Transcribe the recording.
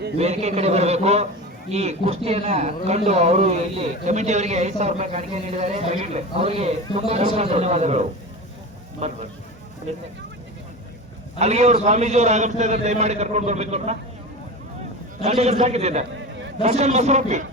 ವೇದಿಕೆ ಕಡೆ ಬರಬೇಕು. ಈ ಕುಸ್ತಿಯನ್ನ ಕಂಡು ಅವರು ಇಲ್ಲಿ ಕಮಿಟಿಯವರಿಗೆ 5,000 ರೂಪಾಯಿ ಕಾಣಿಕೆ ನೀಡಿದ್ದಾರೆ. ಅವರಿಗೆ ತುಂಬಾ ತುಂಬಾ ಧನ್ಯವಾದಗಳು. ಬರ್ರಿ ಬರ್ರಿ. ಅಲ್ಲಿಗೆ ಅವರು ಸ್ವಾಮೀಜಿಯವರು ಆಗಮಿಸ್ತಾ ಇದ್ದಾರೆ, ದಯಮಾಡಿ ಕರ್ಕೊಂಡು ಬರ್ಬೇಕು ಅವ್ರನ್ನ. ಸಾಕಿದ್ದೆ ದರ್ಶನ್ ಮಸರೂಪಿ.